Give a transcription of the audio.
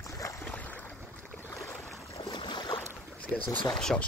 Let's get some snapshots.